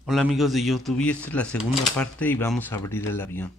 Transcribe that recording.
Hola amigos de YouTube, esta es la segunda parte y vamos a abrir el avión.